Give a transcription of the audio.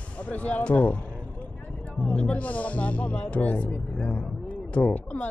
To. Ni, shi, to, yan, to.